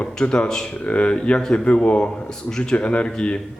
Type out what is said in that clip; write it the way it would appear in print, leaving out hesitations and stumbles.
Odczytać, jakie było zużycie energii.